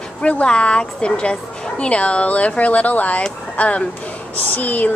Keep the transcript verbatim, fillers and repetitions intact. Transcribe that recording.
relax and just, you know, live her little life. Um, she